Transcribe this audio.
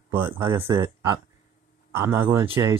But like I said, I'm not going to change.